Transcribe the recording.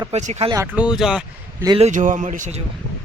પછી ખાલી આટલું જ આ લીલું જોવા મળ્યું છે. જો.